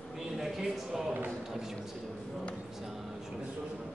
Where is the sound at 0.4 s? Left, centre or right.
Centre.